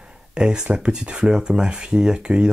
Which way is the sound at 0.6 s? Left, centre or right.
Right.